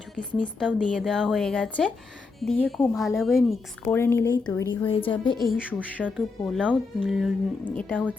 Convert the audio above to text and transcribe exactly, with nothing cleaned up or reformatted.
কিশমিশটাও দিয়ে দেওয়া হয়ে গেছে। দিয়ে খুব ভালোভাবে মিক্স করে নিলেই তৈরি হয়ে যাবে এই সুস্বাদু পোলাও। এটা হচ্ছে।